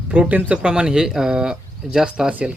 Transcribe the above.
प्रोटीनचं प्रमाण हे जास्त असेल.